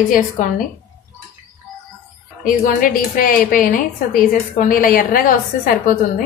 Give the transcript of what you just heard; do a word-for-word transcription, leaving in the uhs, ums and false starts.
చేసుకోండి. ఇదిగోండి, deep fry అయిపోయినాయి. సో తీసేసుకోండి. ఇలా ఎర్రగా వస్తే సరిపోతుంది.